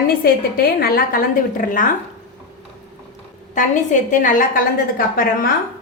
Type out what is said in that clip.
தண்ணி சேர்த்துட்டு நல்லா கலந்து விட்டுறலாம். தண்ணி சேர்த்து நல்லா கலந்ததுக்கு அப்புறமா